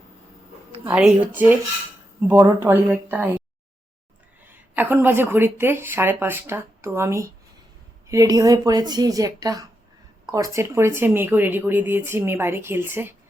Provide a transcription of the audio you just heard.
আর এই হচ্ছে বড় ট্রলি ব্যাগটা। এখন বাজে ঘড়িতে 5:30। তো আমি রেডি হয়ে পড়েছি, যে একটা কটসেট পরেছে, মেয়েকেও রেডি করিয়ে দিয়েছি, মেয়ে বাইরে খেলছে।